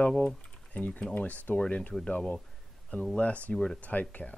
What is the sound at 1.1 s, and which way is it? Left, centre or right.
Speech, left.